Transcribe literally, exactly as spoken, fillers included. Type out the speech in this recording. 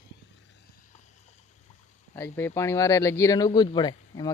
આજ ભાઈ પાણી વારે એટલે જીરાનું ઉગવું જ પડે એમાં.